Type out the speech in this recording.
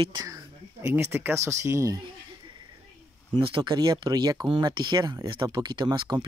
En este caso sí nos tocaría, pero ya con una tijera, ya está un poquito más complicado.